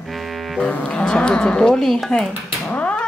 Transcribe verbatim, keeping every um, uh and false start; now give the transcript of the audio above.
看小姐姐多厉害！